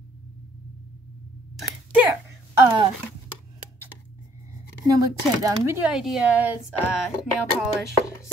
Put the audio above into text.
There! Notebook to write down video ideas, nail polish.